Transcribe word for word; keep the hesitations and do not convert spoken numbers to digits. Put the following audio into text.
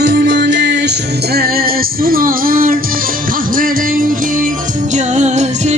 Neşe sunar kahverengi gözleri.